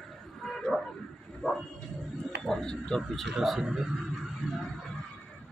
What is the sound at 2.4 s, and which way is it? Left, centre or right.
Speech, centre.